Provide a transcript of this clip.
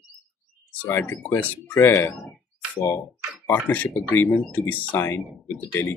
So I'd request prayer for a partnership agreement to be signed with the Delhi